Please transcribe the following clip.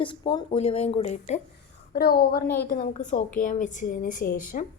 Spoon ഉലുവയും കൂടെ ഇട്ട് ഒരു ഓവർ നൈറ്റ് നമുക്ക് സോക്ക് ചെയ്യാൻ വെച്ചതിന് ശേഷം.